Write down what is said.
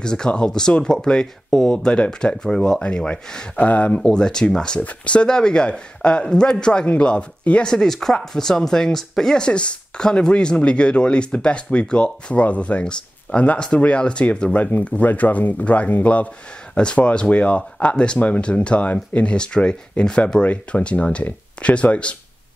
Because they can't hold the sword properly, or they don't protect very well anyway, or they're too massive. So there we go. Red Dragon Glove. Yes, it is crap for some things, but yes, it's kind of reasonably good, or at least the best we've got for other things. And that's the reality of the Red Dragon Glove as far as we are at this moment in time in history in February 2019. Cheers, folks.